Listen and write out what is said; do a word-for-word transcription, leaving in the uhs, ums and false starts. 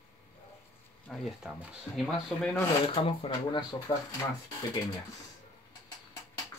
Ahí estamos. Y más o menos lo dejamos con algunas hojas más pequeñas.